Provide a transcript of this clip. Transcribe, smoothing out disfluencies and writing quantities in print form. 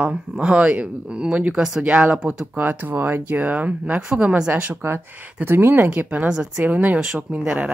Mondjuk azt, hogy állapotokat, vagy megfogalmazásokat. Tehát, hogy mindenképpen az a cél, hogy nagyon sok mindenre.